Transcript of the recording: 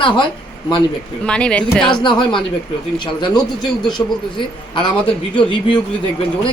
না হয় money bag ফেরত। Money bag ফেরত। যদি কাজ না হয় মানি ব্যাগ ফেরত ইনশাআল্লাহ। যা নতুন যে উদ্দেশ্য বলতেছি, আর আমাদের ভিডিও রিভিউগুলি দেখবেন যে অনেক।